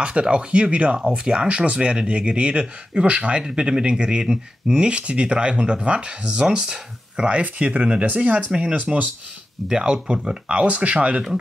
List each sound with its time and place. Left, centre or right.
0.0 s speech: right
3.4 s speech: centre
7.3 s speech: right
8.5 s speech: right
8.7 s speech: right
9.7 s speech: centre